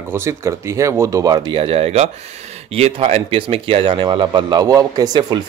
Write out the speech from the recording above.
घोषित करती है वो 2 बार दिया जाएगा। ये था एनपीएस में किया जाने वाला बदलाव। वो अब कैसे फुलफिल।